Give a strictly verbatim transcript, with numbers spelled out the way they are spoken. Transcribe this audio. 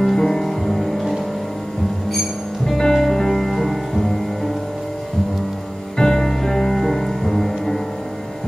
(no speech)